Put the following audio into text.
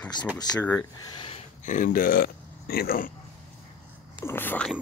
Smoke a cigarette and, you know, fucking.